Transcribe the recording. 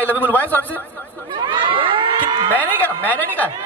I love you बुलवाए sir से? मैंने कहा, मैंने नहीं कहा।